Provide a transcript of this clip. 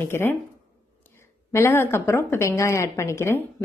பண்ணிக்கிறேன். மிளகாய்க்கு அப்புறம் இப்போ வெங்காயம் ஆட் பண்ணிக்கிறேன்.